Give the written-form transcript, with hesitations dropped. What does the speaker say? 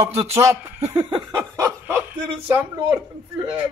Up the top. Det er det samme lort, han fyrer af.